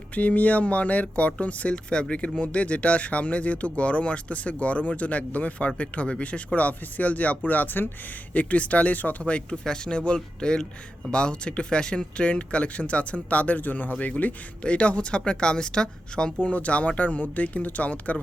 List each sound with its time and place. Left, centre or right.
0.1 s speech: left
8.3 s speech: left
9.2 s speech: left
16.4 s speech: left